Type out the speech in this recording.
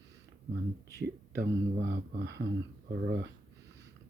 Mañcitaṃ vā bāhaṃ